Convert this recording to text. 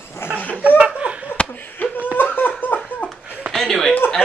Anyway.